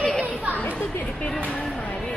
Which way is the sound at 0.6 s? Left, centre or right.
Left.